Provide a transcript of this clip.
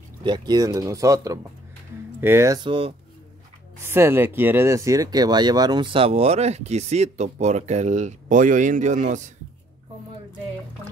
De aquí donde nosotros, va. Eso se le quiere decir que va a llevar un sabor exquisito, porque el pollo indio no es como el de.